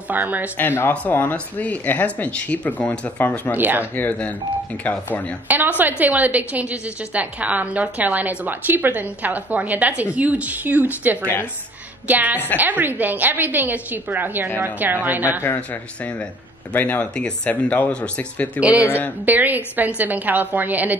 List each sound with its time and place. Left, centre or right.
0.1 s a woman's voice: right
0.6 s speech: left
3.5 s a woman's voice: right
3.9 s speech: left
5.5 s a woman's voice: right
15.4 s speech: left
17.0 s speech: centre
18.6 s a woman's voice: centre